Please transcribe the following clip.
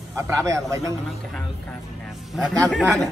អត់ប្រាប់ទេអាល្បែងហ្នឹង ហ្នឹងគេហៅការសម្ងាត់។ ការសម្ងាត់។